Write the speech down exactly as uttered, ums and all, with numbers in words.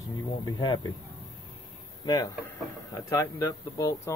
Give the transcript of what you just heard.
And you won't be happy. Now, I tightened up the bolts on.